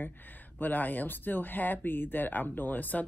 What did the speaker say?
But I am still happy that I'm doing something.